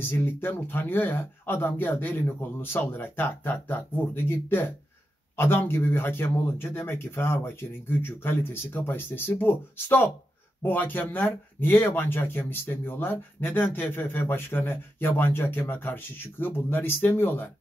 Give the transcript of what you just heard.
Rezillikten utanıyor ya. Adam geldi elini kolunu sallayarak tak tak tak vurdu gitti. Adam gibi bir hakem olunca demek ki Fenerbahçe'nin gücü, kalitesi, kapasitesi bu. Stop! Bu hakemler niye yabancı hakem istemiyorlar? Neden TFF Başkanı yabancı hakeme karşı çıkıyor? Bunlar istemiyorlar.